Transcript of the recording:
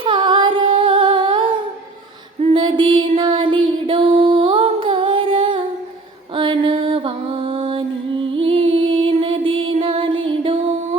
फार, नदी नाली डोंगर अनवाणी, नदी नाली.